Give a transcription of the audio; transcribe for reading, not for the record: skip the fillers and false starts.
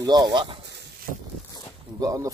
All that we've got on the